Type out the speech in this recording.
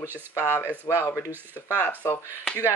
Which is 5 as well, reduces to 5. So you guys